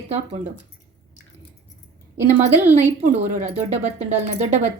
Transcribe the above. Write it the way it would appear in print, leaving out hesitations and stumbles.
ಆಪುಂಡು. ಇನ್ನು ಮಗಲ್ನ ಇಪ್ಪುಂಡು ಒರೊರ ದೊಡ್ಡ ಬತ್ತುಂಡಲ್ನ ದೊಡ್ಡ.